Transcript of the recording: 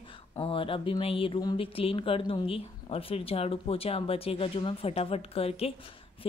और अभी मैं ये रूम भी क्लीन कर दूँगी और फिर झाड़ू पोछा बचेगा जो मैं फटाफट करके फिर।